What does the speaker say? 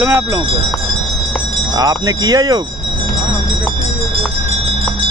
आप लोगों को आपने किया योग? हाँ, हम भी करते हैं योग रोज।